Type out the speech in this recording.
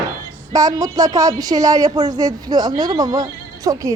Ben mutlaka bir şeyler yaparız diye planlıyordum ama çok iyi.